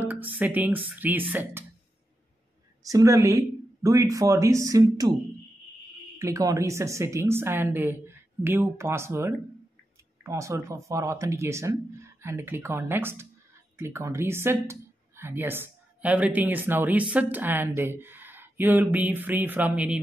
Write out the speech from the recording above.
Settings reset. Similarly, do it for the SIM2. Click on reset settings and give password for authentication, and click on next, click on reset, and yes, everything is now reset and you will be free from any